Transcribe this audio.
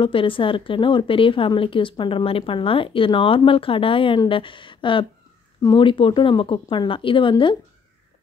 பெருசாக இருக்குன்னு ஒரு பெரிய ஃபேமிலிக்கு யூஸ் பண்ணுற மாதிரி பண்ணலாம். இது நார்மல் கடாய் அண்ட் மூடி போட்டும் நம்ம குக் பண்ணலாம். இது வந்து.